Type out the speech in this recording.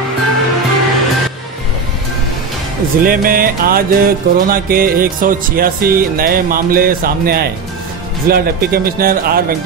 ज़िले में आज कोरोना के 186 नए मामले सामने आए। ज़िला deputy commissioner are.